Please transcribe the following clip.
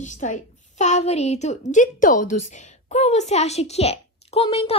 Toy favorito de todos. Qual você acha que é? Comenta.